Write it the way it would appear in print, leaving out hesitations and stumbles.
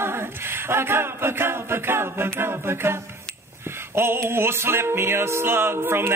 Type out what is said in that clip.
A cup, a cup, a cup, a cup, a cup. Oh, slip me a slug from